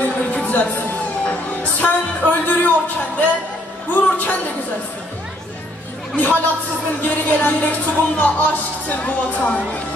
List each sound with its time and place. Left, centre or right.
0.0 s music: left
3.9 s a sound: left
6.1 s speech: left